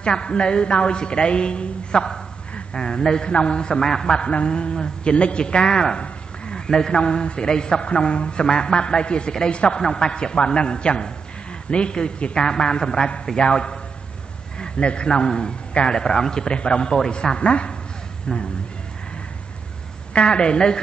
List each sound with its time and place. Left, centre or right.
0.0 s a woman's voice: left
20.1 s a woman's voice: left